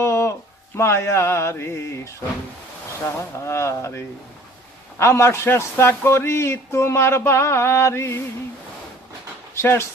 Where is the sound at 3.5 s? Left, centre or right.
Left.